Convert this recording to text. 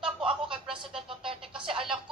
Po ako kay President Duterte kasi alam ko.